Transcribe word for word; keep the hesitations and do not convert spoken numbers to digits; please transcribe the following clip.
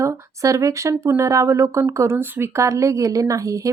सर्वेक्षण पुनरावलोकन करून स्वीकारले गेले नाही. हे.